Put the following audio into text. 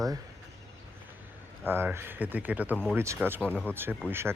আর এদিকে এটা তো মরিচ গাছ মনে হচ্ছে, পুঁইশাক।